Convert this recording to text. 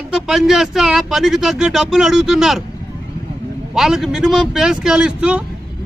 ఎంత పని చేస్తే ఆ పనికి తగ్గ డబ్బులు అడుగుతున్నారు. వాళ్ళకి minimum pay scale ఇస్తూ.